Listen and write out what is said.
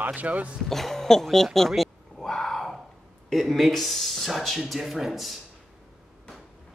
Nachos? Wow. It makes such a difference.